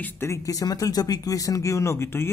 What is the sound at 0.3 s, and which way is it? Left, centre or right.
Speech, left.